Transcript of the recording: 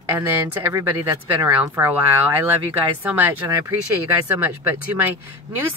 And then to everybody that's been around for a while, I love you guys so much and I appreciate you guys so much. But to my new